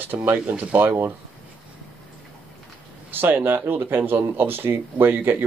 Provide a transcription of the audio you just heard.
To make than to buy one. Saying that, it all depends on obviously where you get your